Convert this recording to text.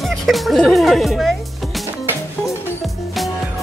You can push the cars away.